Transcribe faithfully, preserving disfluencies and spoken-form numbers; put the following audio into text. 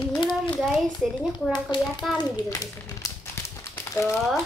Mirror guys, jadinya kurang kelihatan gitu tulisannya. Tuh.